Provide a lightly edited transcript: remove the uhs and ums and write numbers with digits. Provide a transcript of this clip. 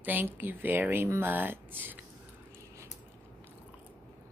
Thank you very much.